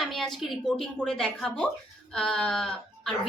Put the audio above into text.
আমি আজকে রিপোর্টিং করে দেখাবো। আর।